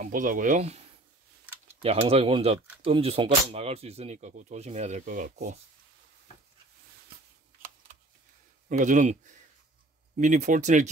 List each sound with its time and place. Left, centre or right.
0.0 s speech: right
8.6 s speech: right